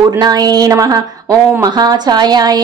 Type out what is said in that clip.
పూర్ణాయై నమః. ఓం మహాఛాయాయై.